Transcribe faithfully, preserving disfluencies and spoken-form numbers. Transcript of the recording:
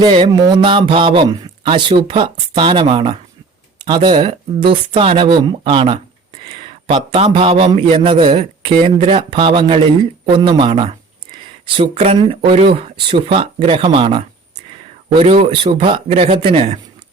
മൂന്നാം ഭാവം അശുഭ സ്ഥാനമാണ്. അത് ദുസ്ഥാനവും ആണ്. പത്താം ഭാവം എന്നത് കേന്ദ്രഭാവങ്ങളിൽ ഒന്നുമാണ്. ശുക്രൻ ഒരു ശുഭഗ്രഹമാണ്. ഒരു ശുഭഗ്രഹത്തിന്